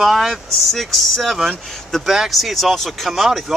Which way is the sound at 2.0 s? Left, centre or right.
Centre.